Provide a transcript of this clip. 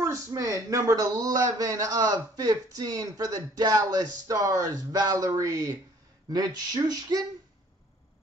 Endorsement numbered 11 of 15 for the Dallas Stars, Valeri Nichushkin.